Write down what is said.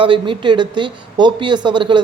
மீட்டெடுத்து OPS அவர்களது.